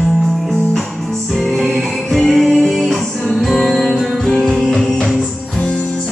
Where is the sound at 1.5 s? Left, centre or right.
Centre.